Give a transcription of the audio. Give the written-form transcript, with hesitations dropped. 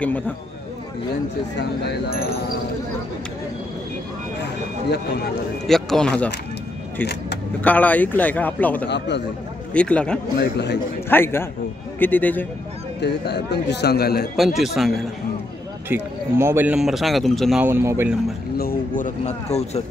किंमत हा? यांचे सांगायला 51,000 आहे. 51,000. ठीक. काळा ऐकलाय का आपला होता का? आपलाच आहे. ऐकला का? नाही, ऐकलं आहे. आहे का? हो. किती त्याचे? त्याचे काय 25 सांगायला आहेत. 25 सांगायला. ठीक. मोबाईल नंबर सांगा तुमचं नाव आणि मोबाईल नंबर. लहू गोरखनाथ कवचट.